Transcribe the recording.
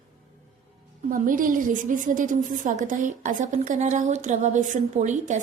Mummy daily रेसिपीजमध्ये तुमचं स्वागत आहे. आज आपण करणार आहोत रवा बेसन पोळी. त्या